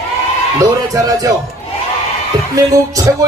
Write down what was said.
노래 잘하죠? 대한민국 최고.